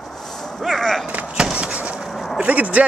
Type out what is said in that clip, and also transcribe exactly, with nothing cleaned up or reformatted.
I think it's dead.